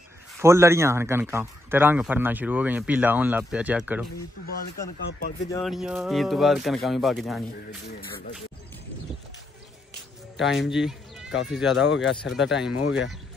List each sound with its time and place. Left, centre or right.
0.4 s a man's voice: centre
4.5 s speech: left
5.6 s speech: centre
10.3 s speech: centre
11.8 s speech: left